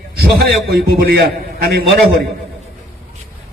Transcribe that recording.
সহায়ক হইব বলিয়া আমি মনে করি।